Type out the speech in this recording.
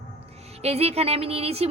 এই যে এখানে আমি নিয়ে নিয়েছি।